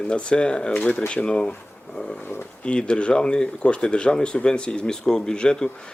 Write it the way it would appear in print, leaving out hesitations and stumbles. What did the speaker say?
На це витрачено і державні кошти державної субвенції, і з міського бюджету.